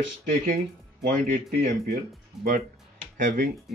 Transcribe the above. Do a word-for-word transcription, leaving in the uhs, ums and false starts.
It's taking zero point eight zero ampere but having